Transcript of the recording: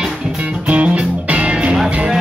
My friend.